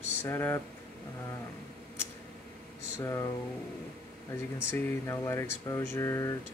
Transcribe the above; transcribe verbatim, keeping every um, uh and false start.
Setup. Um, so as you can see, no light exposure.